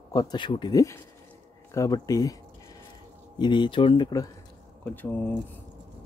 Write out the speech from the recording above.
కొత్త షూట్ ఇది కాబట్టి ఇది చూడండి, ఇక్కడ కొంచెం.